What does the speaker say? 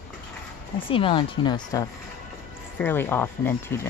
I see Valentino stuff fairly often in TJ.